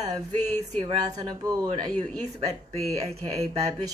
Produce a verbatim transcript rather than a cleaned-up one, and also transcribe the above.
วีศิราธนบูรณ์อายุ ยี่สิบเอ็ด ปี A K A Bad Bitch.